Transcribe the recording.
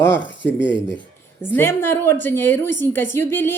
Семейных. З днем народження, Ірусінька, з юбілеєм.